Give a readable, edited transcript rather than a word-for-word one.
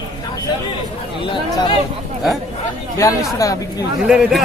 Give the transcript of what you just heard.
হ্যাঁ? 4200 টাকা বিক্রি।